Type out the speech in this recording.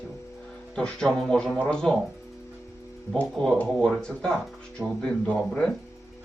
То що ми можемо разом? Бо говориться так, що один добре.